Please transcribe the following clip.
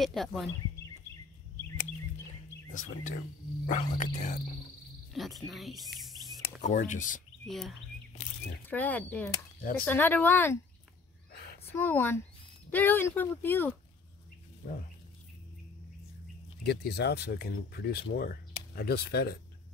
Get that one. This one too. Oh, look at that. That's nice. Gorgeous. Yeah. Yeah. Red there. There's another one. Small one. There in front of you. Oh. Get these out so it can produce more. I just fed it.